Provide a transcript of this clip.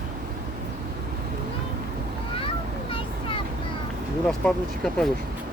Jura, spadł ci kapelusz.